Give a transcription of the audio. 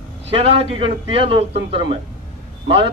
शेरा की गिनती है लोकतंत्र में। हमारे।